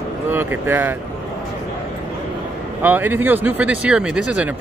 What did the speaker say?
Look at that. Anything else new for this year? I mean, this is an